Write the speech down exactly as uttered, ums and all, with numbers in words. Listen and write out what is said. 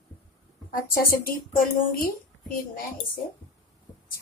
अच्छा से डीप कर लूंगी, फिर मैं इसे।